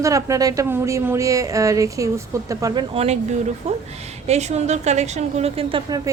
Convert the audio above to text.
আপনারা এটা মুড়িয়ে মুড়িয়ে রেখে ইউজ করতে পারবেন, অনেক বিউটিফুল। এই সুন্দর কালেকশনগুলো কিন্তু আপনারা।